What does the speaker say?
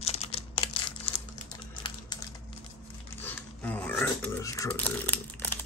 All right, let's try this.